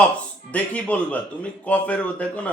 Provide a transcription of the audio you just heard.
দেখি বলবা তুমি, কফের দেখো না।